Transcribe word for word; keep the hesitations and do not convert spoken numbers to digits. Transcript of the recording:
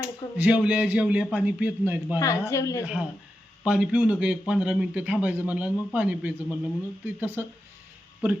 जेवल्या जेवल्या पाणी पित नाहीत बाळा. हा, जेवल्या. हा, पाणी पिऊ नका, एक पंधरा मिनिटं थांबायचं म्हणलं आणि मग पाणी प्यायचं म्हणलं, म्हणून ते तसं. पर.